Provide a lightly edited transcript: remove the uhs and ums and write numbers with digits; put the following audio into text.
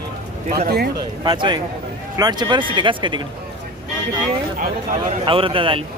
पाचवा आहे. प्लॉटची परिस्थिती कसं काय तिकडे? आवरत आली.